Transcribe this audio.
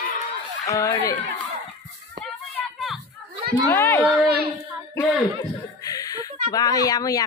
Ore. Oi. Bami yami.